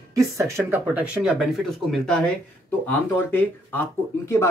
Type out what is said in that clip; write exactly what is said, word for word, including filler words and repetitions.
किस सेक्शन का प्रोटेक्शन या बेनिफिट उसको मिलता है। तो आमतौर पे आपको इनके बारे।